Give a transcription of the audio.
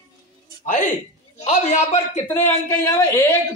आई। अब यहाँ पर कितने अंक हैं? यहाँ पर 1।